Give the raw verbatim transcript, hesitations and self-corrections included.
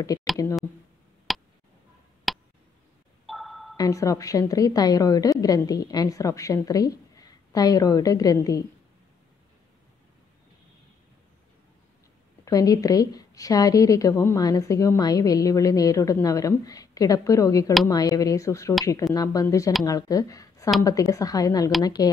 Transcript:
പ്പെട്ടിരിക്കുന്നു? Answer option three thyroid ഗ്രന്ഥി. Answer option three thyroid ഗ്രന്ഥി. Twenty three ശാരീരികവും മാനസികവുമായി വെല്ലുവിളി നേരിടുന്നവരും കിടപ്പ് രോഗികളുമായവരെ ശുശ്രൂഷിക്കുന്ന ബന്ധുജനങ്ങൾക്ക് സാമ്പത്തിക സഹായം നൽകുന്ന.